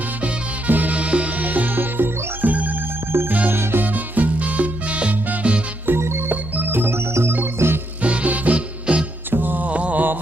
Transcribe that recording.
ช่อ